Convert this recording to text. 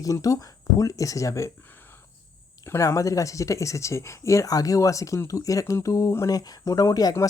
কিন্তু ফুল এসে যাবে। মানে আমাদের কাছে যেটা এসেছে, এর আগেও আসে, কিন্তু এরা কিন্তু মানে মোটামুটি এক মাস।